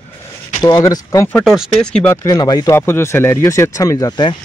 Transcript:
तो अगर कंफर्ट और स्पेस की बात करें ना भाई, तो आपको जो सेलेरियो से अच्छा मिल जाता है।